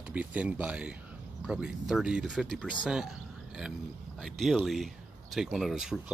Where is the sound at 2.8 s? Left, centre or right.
Centre.